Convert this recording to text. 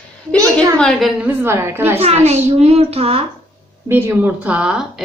Bir paket margarinimiz var arkadaşlar. Bir tane yumurta. Bir yumurta.